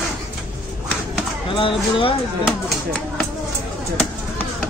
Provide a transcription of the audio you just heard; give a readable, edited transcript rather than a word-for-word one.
நல்லா போடுவா.